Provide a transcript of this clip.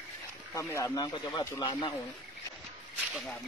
ถ้าไม่อาบน้ำก็จะว่าตุลาเน่านะ ต้องอาบ